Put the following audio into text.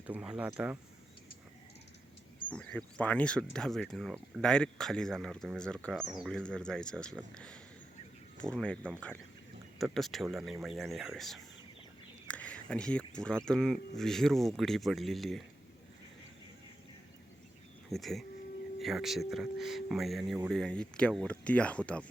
तुम्हाला आता हे पाणीसुद्धा भेटणं, डायरेक्ट खाली जाणार तुम्ही जर का आंघोळीला जर जायचं असलं, पूर्ण एकदम खाली. तटच ठेवला नाही मैयाने ह्यावेळेस. आणि ही एक पुरातन विहीर उघडी पडलेली आहे इथे ह्या क्षेत्रात. मैयाने एवढे इतक्या वरती आहोत आपण.